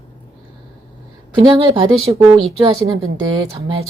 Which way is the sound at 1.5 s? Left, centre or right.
Right.